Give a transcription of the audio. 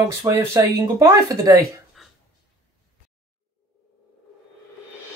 Dog's way of saying goodbye for the day.